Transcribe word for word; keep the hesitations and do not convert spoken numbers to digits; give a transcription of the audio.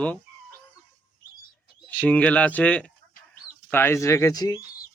Single আছে, price রেখেছি।